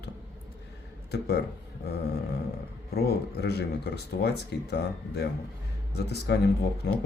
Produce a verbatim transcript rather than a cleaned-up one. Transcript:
Тепер е, про режими користувацький та демо. Затисканням двох кнопок.